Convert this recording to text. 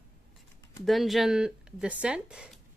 Dungeon Descent.